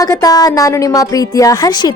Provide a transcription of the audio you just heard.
ಸ್ವಾಗತ. ನಾನು ನಿಮ್ಮ ಪ್ರೀತಿಯ ಹರ್ಷಿತ್.